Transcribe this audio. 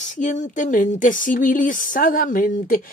Pacientemente, civilizadamente.